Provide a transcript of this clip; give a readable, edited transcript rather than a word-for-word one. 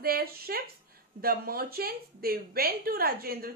Their ships, the merchants, they went to Rajendra